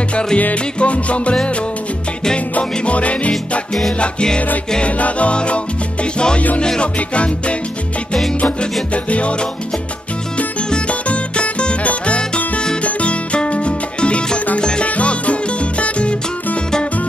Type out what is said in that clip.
Carriel y con sombrero. Y tengo mi morenita que la quiero y que la adoro. Y soy un negro picante y tengo tres dientes de oro. ¡Qué tipo tan peligroso!